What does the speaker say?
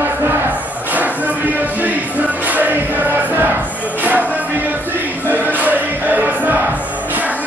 I die. Got to be a G to the day that I die. Got to be a G to the day that I die.